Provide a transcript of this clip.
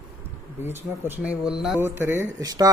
बीच में कुछ नहीं बोलना। 2 3 स्टार्ट।